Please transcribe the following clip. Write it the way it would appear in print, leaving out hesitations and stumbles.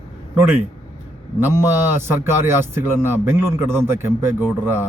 ನೋಡಿ, ನಮ್ಮ ಸರ್ಕಾರಿ ಆಸ್ತಿಗಳನ್ನು ಬೆಂಗಳೂರು ಕಟ್ಟದಂಥ ಕೆಂಪೇಗೌಡರ.